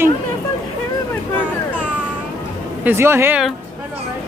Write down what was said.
It's your hair.